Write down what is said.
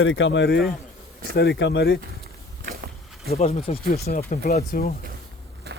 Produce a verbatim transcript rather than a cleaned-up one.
Cztery kamery, cztery kamery. Zobaczmy, coś tu jeszcze na tym placu.